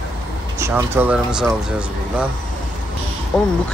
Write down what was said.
Çantalarımızı alacağız buradan. Oğlum bu